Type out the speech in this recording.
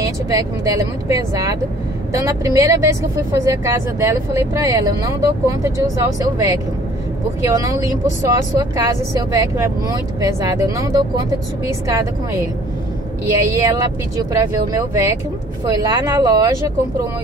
O vacuum dela é muito pesado. Então, na primeira vez que eu fui fazer a casa dela, eu falei pra ela, eu não dou conta de usar o seu vacuum, porque eu não limpo só a sua casa, o seu vacuum é muito pesado, eu não dou conta de subir a escada com ele. E aí ela pediu pra ver o meu vacuum, foi lá na loja, comprou um.